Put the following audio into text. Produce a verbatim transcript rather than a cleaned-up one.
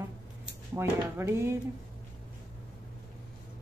Voy a abrir.